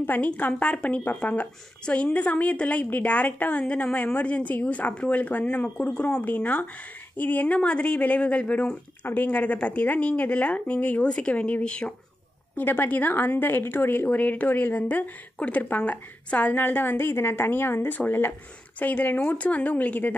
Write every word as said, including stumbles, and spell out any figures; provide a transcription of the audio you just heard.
பண்ணி கம்பேர் பண்ணி பார்ப்பாங்க. ஸோ இந்த சமயத்தில் இப்படி டேரெக்டாக வந்து நம்ம எமர்ஜென்சி யூஸ் அப்ரூவலுக்கு வந்து நம்ம கொடுக்குறோம் அப்படின்னா இது என்ன மாதிரி விளைவுகள் விடும் அப்படிங்கிறத பற்றி தான் நீங்கள் இதில் நீங்கள் யோசிக்க வேண்டிய விஷயம். இதை பற்றி தான் அந்த எடிட்டோரியல் ஒரு எடிட்டோரியல் வந்து கொடுத்துருப்பாங்க. ஸோ அதனால தான் வந்து இதை நான் தனியாக வந்து சொல்லலை. ஸோ இதில் நோட்ஸும் வந்து உங்களுக்கு இது.